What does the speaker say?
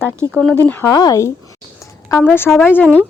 তা কি কোনো দিন হয়? আমরা সবাই জানি।